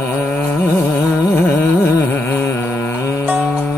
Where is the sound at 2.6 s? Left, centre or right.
Left.